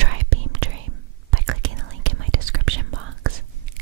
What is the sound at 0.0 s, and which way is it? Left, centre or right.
Whispering, right.